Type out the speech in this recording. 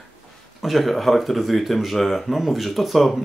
On się charakteryzuje tym, że no, mówi, że to, co